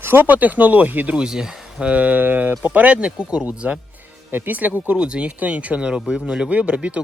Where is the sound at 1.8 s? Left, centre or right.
Right.